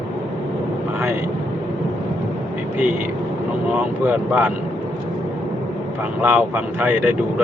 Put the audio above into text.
มาให้ พี่ๆน้องๆเพื่อนบ้าน ฝั่งลาวฝั่งไทยได้ดูด้วย